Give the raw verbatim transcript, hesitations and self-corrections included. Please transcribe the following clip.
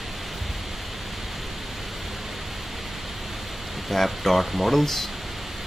Web dot models.